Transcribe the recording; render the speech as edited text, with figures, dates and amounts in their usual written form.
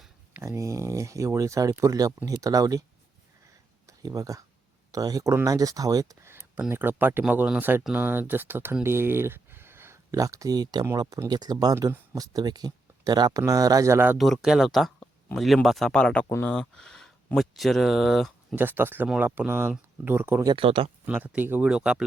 आणि एवढी साडी पुरली आपण इथं लावली. तर ही बघा, तर इकडून नाही जास्त हवा येत, पण इकडं पाठीमागून साईडनं जास्त थंडी लागते, त्यामुळं आपण घेतलं बांधून मस्तपैकी. तर आपण राजाला धूर केला होता, म्हणजे लिंबाचा पाला टाकून, मच्छर जास्त असल्यामुळं आपण धूर करून घेतला होता. पण आता ती व्हिडिओ का आपल्या.